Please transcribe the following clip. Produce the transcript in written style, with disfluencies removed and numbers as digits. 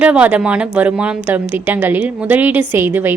உத்தரவாதமான வருமானம் தரும் திட்டங்களில் முதலீடு செய்து.